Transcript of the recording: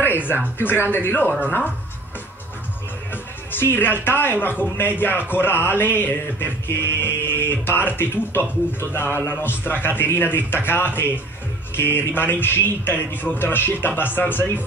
Presa, più grande di loro, no? Sì, in realtà è una commedia corale, perché parte tutto appunto dalla nostra Caterina detta Cate, che rimane incinta ed è di fronte a una scelta abbastanza difficile.